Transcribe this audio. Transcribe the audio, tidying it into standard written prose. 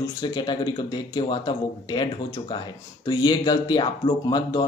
दूसरे कैटेगरी को देख के हुआ था, वो डेड हो चुका है। तो ये गलती आप लोग मत।